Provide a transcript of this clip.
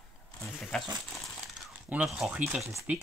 En este caso. Unos Jojitos Stick.